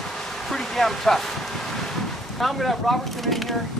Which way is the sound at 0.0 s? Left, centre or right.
Centre.